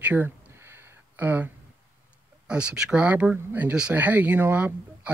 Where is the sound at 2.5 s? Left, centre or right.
Centre.